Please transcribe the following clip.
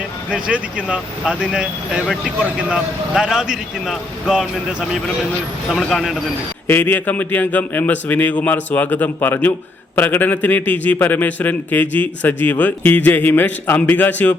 നിഷേധിക്കുന്ന, അതിനെ വെട്ടിക്കുറയ്ക്കുന്ന, തരാതിരിക്കുന്ന ഗവൺമെന്റ് സമീപനം എന്ന് നമ്മൾ കാണേണ്ടതുണ്ട്. ഏരിയ കമ്മിറ്റി അംഗം MS Vinayakumar സ്വാഗതം പറഞ്ഞു. പ്രകടനത്തിന് TG Parameswaran, KG Sajeev, EJ Himesh, Ambika Shiva.